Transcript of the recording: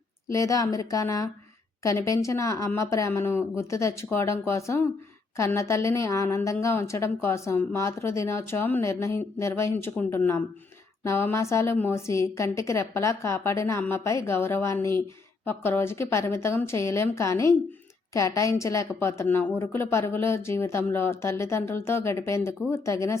లేదా అమెరికానా? కనిపెంచిన అమ్మ ప్రేమను గుర్తు తెచ్చుకోవడం కోసం, కన్నతల్లిని ఆనందంగా ఉంచడం కోసం మాతృదినోత్సవం నిర్వహించుకుంటున్నాం. నవమాసాలు మోసి కంటికి రెప్పలా కాపాడిన అమ్మపై గౌరవాన్ని ఒక్కరోజుకి పరిమితం చేయలేం, కానీ కేటాయించలేకపోతున్నాం. ఉరుకులు పరుగుల జీవితంలో తల్లిదండ్రులతో గడిపేందుకు తగిన.